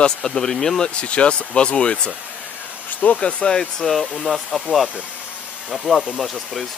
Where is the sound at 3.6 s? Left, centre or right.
Centre.